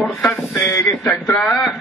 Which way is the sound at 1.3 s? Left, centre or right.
Centre.